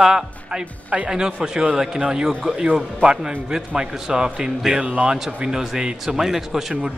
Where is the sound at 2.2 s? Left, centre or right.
Centre.